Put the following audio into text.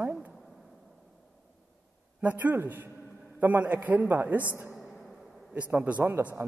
Natürlich, wenn man erkennbar ist, ist man besonders.